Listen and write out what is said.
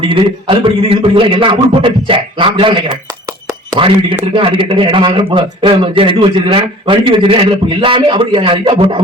படிக்குது, அது படிக்குது, இது படிக்குது, எல்லாம் அவர் போட்ட பிச்சை. நான் அப்படிதான் நினைக்கிறேன். மாடி வீடு கட்டிருக்கேன், அது கட்டிருக்கேன், இடம் வாங்குறேன், இது வச்சிருக்கிறேன், வண்டி வச்சிருக்கேன், இதுல எல்லாமே அவர் இதா போட்டு.